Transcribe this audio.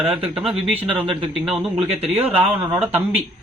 எடுத்துக்கிட்டோம்னா விபீஷணர் வந்து எடுத்துக்கிட்டீங்கன்னா வந்து உங்களுக்கே தெரியும், ராவணனோட தம்பி.